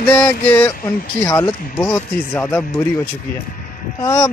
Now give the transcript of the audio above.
हैं कि उनकी हालत बहुत ही ज़्यादा बुरी हो चुकी है। आप।